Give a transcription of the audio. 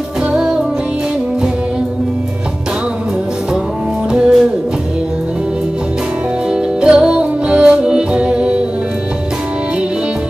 Falling down on the phone again. I don't know how you.